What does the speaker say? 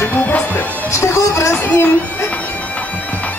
Ще го обръснем. Ще го обръсним.